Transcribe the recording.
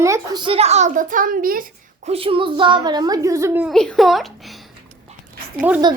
Kuşları aldatan bir kuşumuz daha var ama gözükmüyor. Burada.